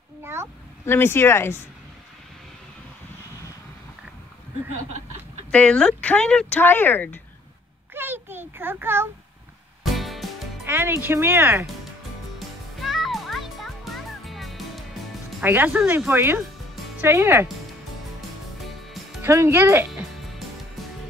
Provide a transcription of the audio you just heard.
No. Let me see your eyes. They look kind of tired. Crazy, Coco. Annie, come here. No, I don't want to come here. I got something for you. It's right here. Come and get it.